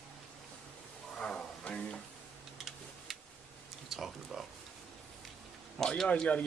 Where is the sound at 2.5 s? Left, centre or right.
Centre.